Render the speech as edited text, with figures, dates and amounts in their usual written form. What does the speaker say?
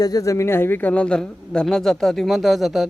ज्या जमिनी highway canal धरणात जातात, विमानतळात जातात.